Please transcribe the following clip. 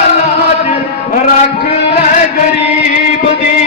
لاج رکھ لے غریب دی۔